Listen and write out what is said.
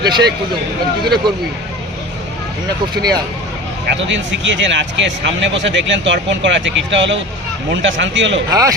শেখ পুজো কী করে করবি, খুব সিনিয়র। এতদিন শিখিয়েছেন, আজকে সামনে বসে দেখলেন তর্পণ করা আছে, কিছুটা হলেও মনটা শান্তি হলো? হ্যাঁ।